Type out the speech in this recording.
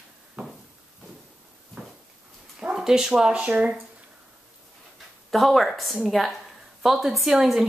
Got the dishwasher, the whole works. And you got vaulted ceilings in